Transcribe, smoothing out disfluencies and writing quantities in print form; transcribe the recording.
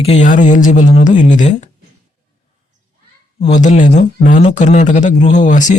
ಯಾರು ಎಲಿಜಿಬಲ್ ಅನ್ನೋದು ಇಲ್ಲಿದೆ. ಮೊದಲನೇದು, ನಾನು ಕರ್ನಾಟಕದ ಗೃಹವಾಸಿ.